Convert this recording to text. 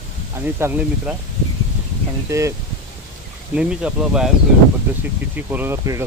आणि चांगले मित्र आहे आणि ते नेहमीच आपला व्यायाम पद्धतशीर, किती कोरोना पिरियड.